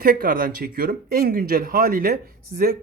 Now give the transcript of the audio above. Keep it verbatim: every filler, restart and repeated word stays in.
Tekrardan çekiyorum. En güncel haliyle size.